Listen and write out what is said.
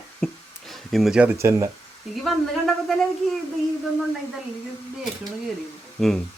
ഇന്ന് ചതിച്ചെന്നെ. എനിക്ക് വന്ന് കണ്ടപ്പോ തന്നെ എനിക്ക് ഇതൊന്നും ഇതല്ല, എനിക്ക് ദേഷ്യമാണ് കയറിയത്.